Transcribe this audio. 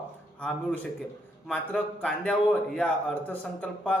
हा मिळू शकेल. मात्र कांद्यावर या अर्थसंकल्पात.